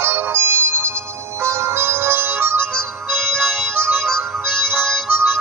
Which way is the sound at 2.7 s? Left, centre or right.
Centre.